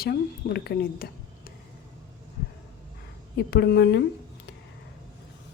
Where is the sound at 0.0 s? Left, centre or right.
Left.